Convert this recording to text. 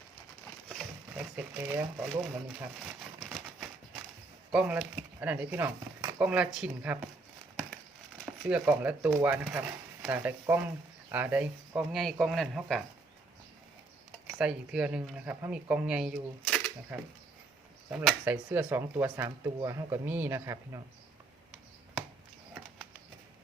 แพ็คเสร็จแล้วก็ลงแบบนี้ครับ กล่องละอันนั้นเด้พี่น้องกล่องละชิ้นครับ เสื้อกล่องละตัวนะครับแต่ได้กล่องได้กล่องใหญ่กล่องนั้นเฮากะ ใส่อีกเทื่อนึงนะครับเขามีกล่องใหญ่อยู่นะครับ สำหรับใส่เสื้อ2ตัว3ตัวเฮาก็มีนะครับพี่น้อง